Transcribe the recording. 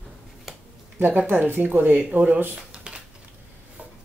La carta del 5 de oros.